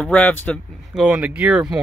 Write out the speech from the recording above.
Revs to go into gear more.